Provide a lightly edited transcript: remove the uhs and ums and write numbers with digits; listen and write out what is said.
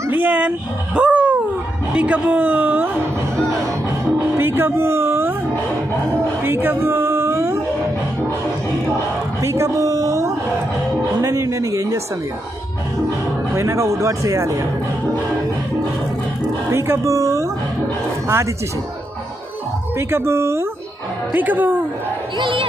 లియన్ బూ పీకబూ పీకబూ పీకబూ పీకబూ. ఉండని ఉండని ఏం చేస్తాం ఇక, పోయినాక వుడ్ వాట్స్ చేయాలి ఇక. పీకబూ ఆదిచ్చేసి పీకబూ పీకబూ.